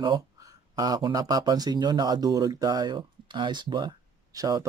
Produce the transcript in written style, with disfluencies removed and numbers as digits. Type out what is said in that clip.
No? Kung napapansin nyo, nakadurog tayo. Ayos ba? Shout